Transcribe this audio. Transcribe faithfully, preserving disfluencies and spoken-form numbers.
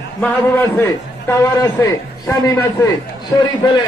মাহবুব আছে, টাওয়ার আছে, শামীম আছে, শরীফ।